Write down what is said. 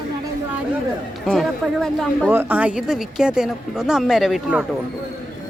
ഓ, ആ ഇത് വിൽക്കാത്തതിനെ കൊണ്ടുവന്ന് അമ്മേരെ വീട്ടിലോട്ട് കൊണ്ടുപോകും.